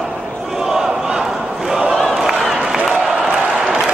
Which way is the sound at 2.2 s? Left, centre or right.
Centre.